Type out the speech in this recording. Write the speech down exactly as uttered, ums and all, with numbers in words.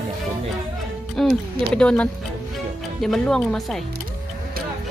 เนี่ยผมเนี่ย อืมอย่าไปโดนมัน เดี๋ยวมันร่วงลงมาใส่